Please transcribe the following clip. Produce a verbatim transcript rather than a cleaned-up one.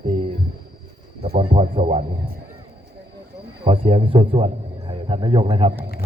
ตี ตำบลพรสวรรค์ ขอเสียงสวดๆให้ท่านนายกนะครับ